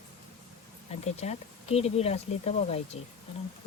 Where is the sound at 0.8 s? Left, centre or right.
Centre.